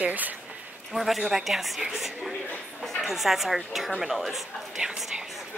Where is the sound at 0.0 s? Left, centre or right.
Right.